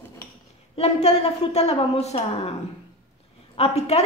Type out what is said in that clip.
La mitad de la fruta la vamos a picar.